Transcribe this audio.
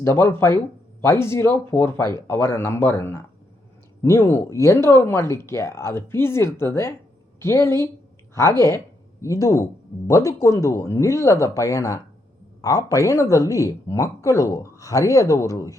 555045 ಅವರ ನಂಬರನ್ನು ನೀವು ಎನ್ರೋಲ್ ಮಾಡಲಿಕ್ಕೆ ಅದು ಫೀಸ್ ಇರ್ತದೆ, ಕೇಳಿ. ಹಾಗೆ ಇದು ಬದುಕೊಂದು ನಿಲ್ಲದ ಪಯಣ. ಆ ಪಯಣದಲ್ಲಿ ಮಕ್ಕಳು, ಹರೆಯದವರು.